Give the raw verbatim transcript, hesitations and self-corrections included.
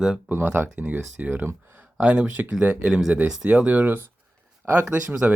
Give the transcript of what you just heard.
Bulma taktiğini gösteriyorum. Aynı bu şekilde elimize desteği alıyoruz. Arkadaşımıza.